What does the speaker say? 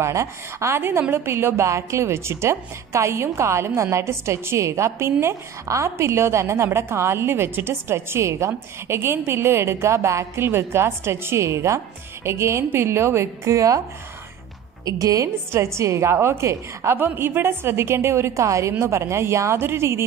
ആദ്യം നമ്മൾ പില്ലോ ബാക്കിൽ വെച്ചിട്ട് കൈയും കാലും നന്നായിട്ട് സ്ട്രെച്ച് ചെയ്യുക. പിന്നെ ആ പില്ലോ തന്നെ നമ്മുടെ കാലിൽ വെച്ചിട്ട് സ്ട്രെച്ച് ചെയ്യുക. എഗെയിൻ പില്ലോ എടുക്കുക, ബാക്കിൽ വെക്കുക, സ്ട്രെച്ച് ചെയ്യുക. എഗെയിൻ പില്ലോ വെക്കുക, എഗെയിൻ സ്ട്രെച്ച് ചെയ്യുക. ഓക്കെ, അപ്പം ഇവിടെ ശ്രദ്ധിക്കേണ്ട ഒരു കാര്യം എന്ന് പറഞ്ഞാൽ യാതൊരു രീതിയിൽ